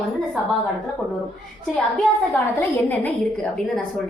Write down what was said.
வந்து இந்த சபா கானத்துல கொண்டு வரும். சரி, அபியாச கானத்துல என்னென்ன இருக்கு அப்படின்னு நான் சொல்றேன்.